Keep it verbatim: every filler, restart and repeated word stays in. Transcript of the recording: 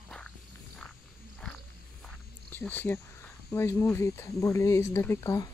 Сейчас я возьму вид более издалека.